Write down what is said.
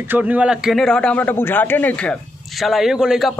चोरनी वाला केने रहता हमरा तो बुझाते नहीं खे। साला एगो लड़का।